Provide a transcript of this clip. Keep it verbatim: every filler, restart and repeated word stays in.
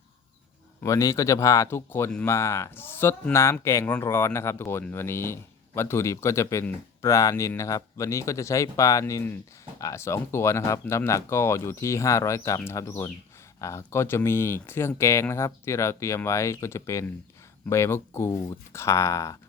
วันนี้ก็จะพาทุกคนมาซดน้ำแกงร้อนๆนะครับ ทุกคนวันนี้วัตถุดิบก็จะเป็นปลานิลนะครับ วันนี้ก็จะใช้ปลานิลอ่าสองตัวนะครับ น้ำหนักก็อยู่ที่ ห้าร้อย กรัมนะครับทุกคนอ่าก็จะมีเครื่องแกงนะครับที่เราเตรียมไว้ก็จะเป็นใบมะกรูดข่า